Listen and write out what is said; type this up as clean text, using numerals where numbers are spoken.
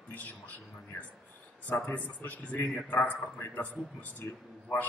1000 машиномест. Соответственно, с точки зрения транспортной доступности у ваших